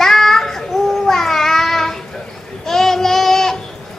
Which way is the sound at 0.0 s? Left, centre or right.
Centre.